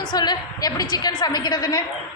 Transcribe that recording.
சொல்லு, எப்படி சிக்கன் சமைக்கிறதுன்னு.